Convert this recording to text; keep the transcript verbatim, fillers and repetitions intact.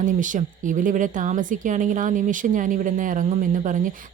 നിമിഷം ഇവളിവിടെ താമസിക്കുകയാണെങ്കിൽ ആ നിമിഷം ഞാനിവിടെ നിന്ന് ഇറങ്ങുമെന്ന് പറഞ്ഞ്.